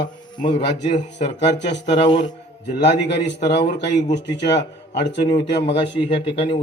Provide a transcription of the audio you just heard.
मग राज्य सरकारच्या स्तरावर, जिल्हाधिकारी स्तरावर काही गोष्टीच्या अडचणी होत्या. मगाशी ह्या ठिकाणी.